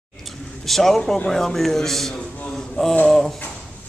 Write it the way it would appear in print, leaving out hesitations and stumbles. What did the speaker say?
The shower program is.